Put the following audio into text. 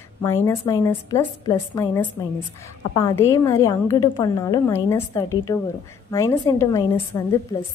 Minus minus plus, plus minus minus. அப்போ அதே மாதிரி அங்கிட்டு பண்ணாலும் -32 வரும். Minus into minus வந்து ப்ளஸ்.